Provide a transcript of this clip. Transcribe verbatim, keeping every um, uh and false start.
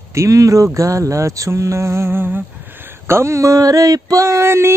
तिम्रो गाला चुम्न कम्मरै पनि।